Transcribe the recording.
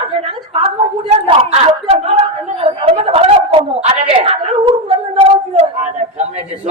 என் தங்கச்சி பாசமா கூட்டியா இருந்தா. எப்படியா இருந்தாலும் என்ன கடமை வளகாப்பு போடணும். அடடே. அதனால ஊருக்குள்ள 2 நாள் வச்சுக்கிறேன். அட கம்யூனிட்டி.